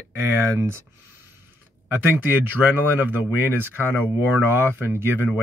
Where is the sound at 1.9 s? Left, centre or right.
Right.